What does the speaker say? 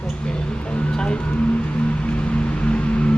Oke, ini kan cai.